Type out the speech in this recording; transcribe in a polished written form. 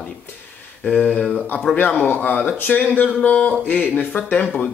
Proviamo ad accenderlo e nel frattempo.